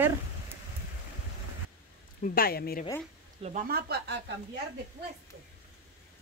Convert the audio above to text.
Vaya, mire, ve. Lo vamos a cambiar de puesto.